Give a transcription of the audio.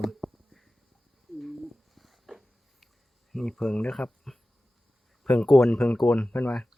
นี่เพิงเด้อครับ เพิงโกนเพิงโกนเพิ่นว่า